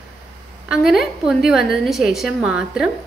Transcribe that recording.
അങ്ങനെ പൊന്തി വന്നതിന് ശേഷം മാത്രം